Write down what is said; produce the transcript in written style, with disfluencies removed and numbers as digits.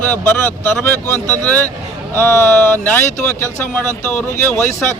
ತರಬೇಕು ಅಂತಂದರೆ ನ್ಯಾಯಯುತವಾಗಿ ಕೆಲಸ ಮಾಡೋಂಥವ್ರಿಗೆ ವಯಸ್ಸಾಗ್ತಾ.